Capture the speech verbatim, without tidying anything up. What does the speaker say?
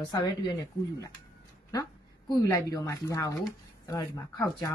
စာရွက်တစ်ရွက်နဲ့ကူးယူလိုက်နော်။ကူးယူလိုက်ပြီးတော့မှဒီဟာကိုကျမတို့ဒီမှာခောက်ကြောင်း။